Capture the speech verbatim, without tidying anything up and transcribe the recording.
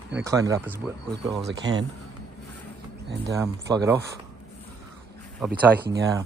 I'm going to clean it up as well as, well as I can and um, flog it off. I'll be taking uh,